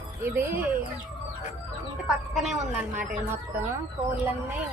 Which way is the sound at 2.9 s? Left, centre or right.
Right.